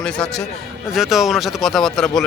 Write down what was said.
উনি চাচ্ছে, যেহেতু ওনার সাথে কথাবার্তা বলে।